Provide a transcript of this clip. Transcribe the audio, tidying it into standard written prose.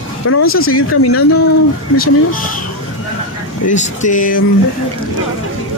Bueno, vamos a seguir caminando, mis amigos.